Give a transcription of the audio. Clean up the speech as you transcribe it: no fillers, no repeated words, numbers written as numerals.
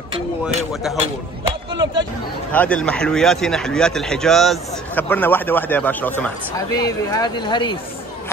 قوة وتهور. هذه المحلويات هنا، حلويات الحجاز. خبرنا واحدة واحدة يا باشا لو سمحت. حبيبي هذه الهريس.